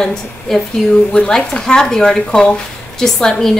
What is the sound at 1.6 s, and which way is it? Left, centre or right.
Speech, centre.